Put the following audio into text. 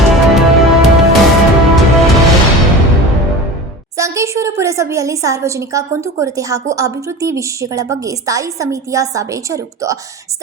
ಸಂಕೇಶ್ವರ ಪುರಸಭೆಯಲ್ಲಿ ಸಾರ್ವಜನಿಕ ಕುಂದುಕೊರತೆ ಹಾಗೂ ಅಭಿವೃದ್ಧಿ ವಿಷಯಗಳ ಬಗ್ಗೆ ಸ್ಥಾಯಿ ಸಮಿತಿಯ ಸಭೆ ಜರುಗಿತು.